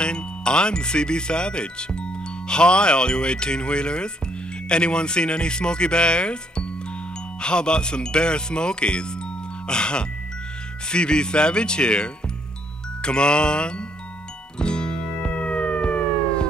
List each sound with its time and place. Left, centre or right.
0.0 s speech: left
14.6 s music: left